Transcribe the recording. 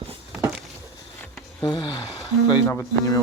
Klej nawet by nie miał.